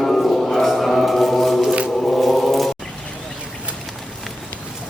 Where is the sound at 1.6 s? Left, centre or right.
Right.